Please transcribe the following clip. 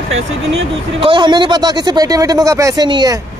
पैसे भी नहीं है। दूसरी कोई हमें नहीं पता किसी पेटीएम वेटीएम का पैसे नहीं है।